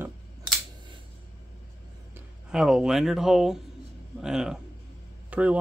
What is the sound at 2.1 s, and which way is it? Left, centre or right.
Speech, centre.